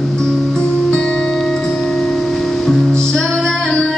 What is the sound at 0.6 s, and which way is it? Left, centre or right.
Music, centre.